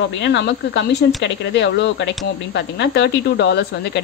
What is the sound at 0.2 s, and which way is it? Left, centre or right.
Speech, left.